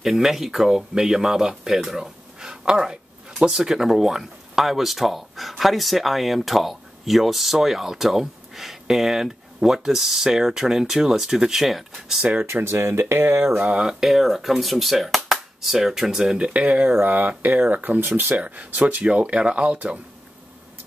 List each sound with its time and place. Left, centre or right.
0.0 s speech: centre
12.6 s speech: right
13.7 s speech: centre
14.0 s speech: centre
16.5 s speech: right
18.4 s speech: right
19.0 s speech: right